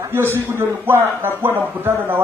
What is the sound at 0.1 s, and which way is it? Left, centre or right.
A man's voice, right.